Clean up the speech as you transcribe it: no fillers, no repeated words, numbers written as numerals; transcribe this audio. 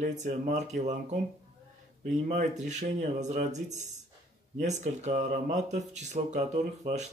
Марки Lancôme принимает решение возродить несколько ароматов, в число которых вошла.